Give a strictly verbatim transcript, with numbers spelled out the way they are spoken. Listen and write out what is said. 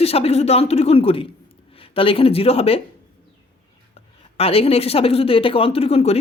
সাপেক্ষে যদি অন্তরীকরণ করি, তাহলে এখানে জিরো হবে। আর এখানে এক্সের সাপেক্ষে যদি এটাকে অন্তরীকরণ করি।